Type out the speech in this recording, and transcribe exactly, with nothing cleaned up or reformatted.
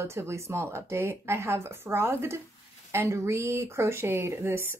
Relatively small update. I have frogged and re-crocheted this.